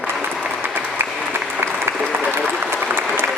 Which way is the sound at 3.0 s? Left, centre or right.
Right.